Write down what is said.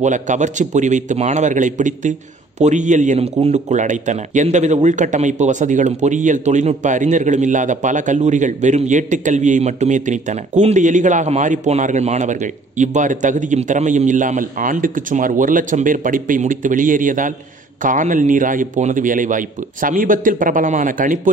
போல கவர்ச்சி பொறி வைத்து மாணவர்களை பிடித்து பொறியியல் எனும் கூண்டுக்குள் அடைத்தன. எந்தவித உள்கட்டமைப்பு வசதிகளும் பொறியியல் தொழில்நுட்ப அறிஞர்களும் இல்லாத பல கல்லூரிகள் வெறும் ஏட்டுக்கல்வியை மட்டுமே திணித்தன. கூண்டு எலிகளாக மாறிப்போனார்கள் மாணவர்கள். இவ்வாறு தகுதியும் திறமையும் இல்லாமல் ஆண்டுக்கு சுமார் 1 லட்சம் பேர் படிப்பை முடித்து வெளியேறியதால் கானல் நீராகி போனது வேலைவாய்ப்பு. சமீபத்தில் பிரபலமான கணிப்பொறி